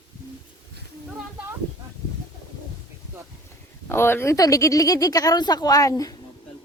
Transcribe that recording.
Oh, ito ligid-ligid gid ka karon sa kuan.